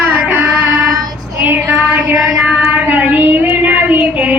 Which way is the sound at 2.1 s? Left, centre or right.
Centre.